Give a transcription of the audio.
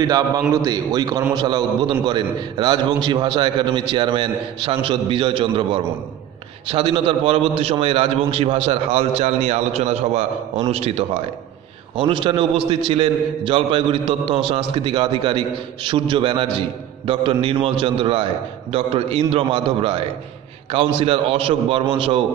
ডাব বাংলোতে ওই কর্মশালা উদ্বোধন করেন রাজবংশী ভাষা একাডেমির চেয়ারম্যান সাংসদ বিজয়চন্দ্র বর্মন। স্বাধীনতার পরবর্তী সময়ে রাজবংশী ভাষার হালচাল নিয়ে আলোচনা সভা অনুষ্ঠিত হয়। অনুষ্ঠানে উপস্থিত ছিলেন জলপাইগুড়ির তথ্য ও সাংস্কৃতিক আধিকারিক Surya Banerjee, doctor Nirmal Chandra Roy, doctor Indra Madhab Roy, councillor Ashok Barman সহ।